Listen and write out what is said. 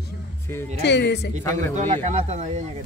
Sí, sí, dice. ¿Y te gustó la canasta navideña que